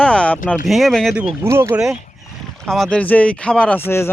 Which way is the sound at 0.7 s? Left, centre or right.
Centre.